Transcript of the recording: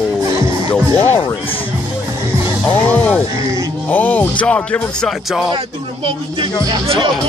The Walrus. Oh, Tom, give him something, Tom. Tom.